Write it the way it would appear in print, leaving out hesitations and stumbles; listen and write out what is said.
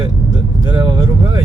Дерева вирубають.